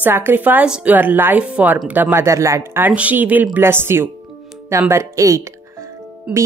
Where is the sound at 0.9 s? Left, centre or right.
Right.